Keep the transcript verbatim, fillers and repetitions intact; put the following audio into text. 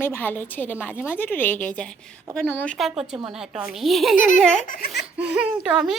ভালো ছেলে, মাঝে মাঝে একটু রেগে যায়। ওকে নমস্কার করছে মনে হয় টমি। টমি।